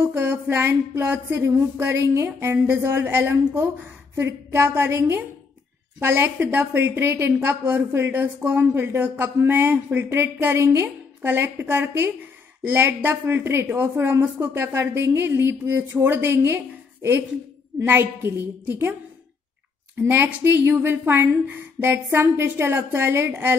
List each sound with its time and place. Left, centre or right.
0.0 s speech: right
20.0 s speech: right